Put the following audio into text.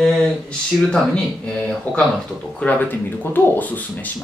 知るために、他の人と比べてみることをお勧めします。